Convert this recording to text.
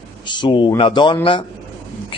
Su una donna.